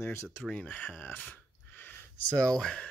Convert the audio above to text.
There's a 3.5. So